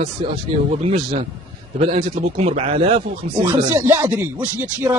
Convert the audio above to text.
CHU هو بالمجان، دابا الآن تيطلبوكم 4050 درهم. لا أدري واش هي.